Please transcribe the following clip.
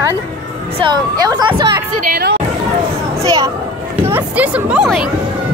So it was also accidental. So yeah. So let's do some bowling.